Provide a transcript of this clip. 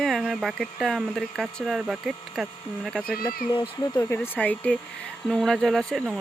এখানে বাকেটটা আমাদের কাঁচরার বাকেট, মানে কাঁচরাগুলো তুলে আসলো। তো এখানে সাইডে নোংরা জল আছে, নোংরা।